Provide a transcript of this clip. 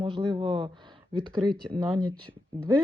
Можливо, відкрити на ніч двері.